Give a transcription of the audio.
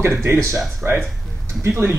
At a data set, right? And people in the